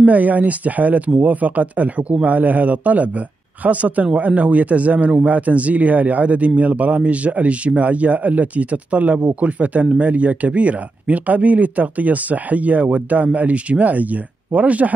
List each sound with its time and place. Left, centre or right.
0.0 s a man's voice: right